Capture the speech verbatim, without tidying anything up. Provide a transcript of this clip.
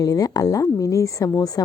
ಹೇಳಿದೆ. ಅಲ್ಲ, ಮಿನಿ ಸಮೋಸ.